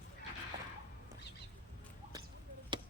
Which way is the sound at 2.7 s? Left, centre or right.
Centre.